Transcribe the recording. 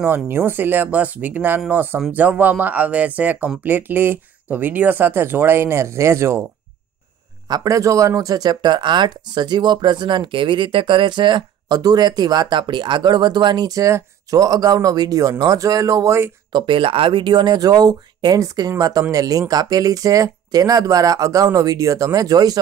New syllabus વિજ્ઞાનનો સમજાવવામાં આવે છે કમ્પ્લીટલી, તો વિડીયો સાથે જોડાઈને રહેજો. આપણે જોવાનું છે ચેપ્ટર 8, સજીવો પ્રજનન કેવી રીતે કરે છે. અધૂરેથી વાત આપણી આગળ વધવાની છે. જો અગાઉનો વિડીયો ન જોયેલો હોય તો પહેલાં આ વિડીયોને જોવ, એન્ડ સ્ક્રીનમાં તમને લિંક આપેલી છે, તેના દ્વારા અગાઉનો વિડીયો તમે જોઈ શકો.